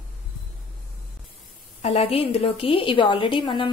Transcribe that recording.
అలాగే ఇందులోకి ఇవి ఆల్రెడీ మనం